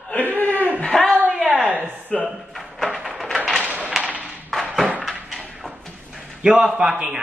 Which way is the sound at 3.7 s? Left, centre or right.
Right.